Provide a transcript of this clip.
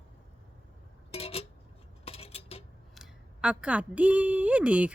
อากาศดีดี